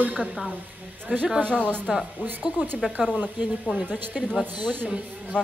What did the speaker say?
Только там. Скажи, пожалуйста, сколько у тебя коронок? Я не помню, 24, 28,